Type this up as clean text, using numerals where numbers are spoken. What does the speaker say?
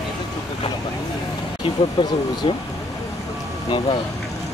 ¿Aquí fue persecución? No sabe.